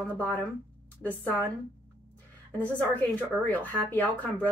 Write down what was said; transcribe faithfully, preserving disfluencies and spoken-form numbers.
On the bottom, the sun. And this is Archangel Uriel. Happy outcome,